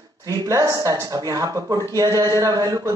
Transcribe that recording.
3 plus h। अब यहाँ पर पुट किया जाए जरा वैल्यू को।